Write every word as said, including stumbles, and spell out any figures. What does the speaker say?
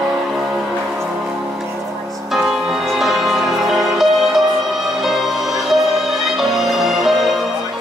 (no speech)